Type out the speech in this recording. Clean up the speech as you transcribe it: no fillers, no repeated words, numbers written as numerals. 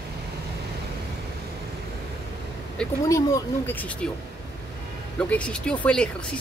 El comunismo nunca existió. Lo que existió fue el ejercicio